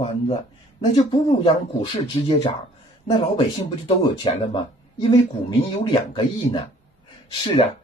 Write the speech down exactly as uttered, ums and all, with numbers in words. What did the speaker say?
弯子，那就不如让股市直接涨，那老百姓不就都有钱了吗？因为股民有两个亿呢。是啊。